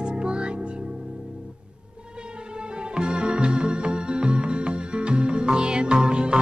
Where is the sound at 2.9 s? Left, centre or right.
Right.